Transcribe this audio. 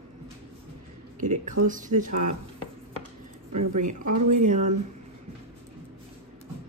Get it close to the top. We're gonna bring it all the way down.